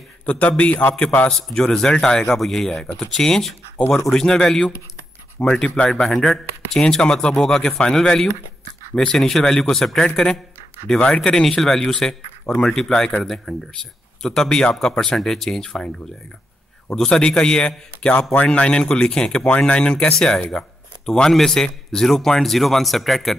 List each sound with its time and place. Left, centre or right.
0.2 s a man's voice: left
1.5 s speech: centre
16.9 s speech: centre